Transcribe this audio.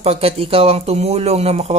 Pagkat ikaw ang tumulong na.